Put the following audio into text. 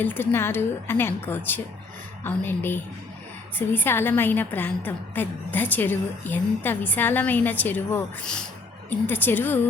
వెళ్తున్నారు అని అనుకోవచ్చు. అవునండి, సువిశాలమైన ప్రాంతం, పెద్ద చెరువు. ఎంత విశాలమైన చెరువో, ఇంత చెరువు.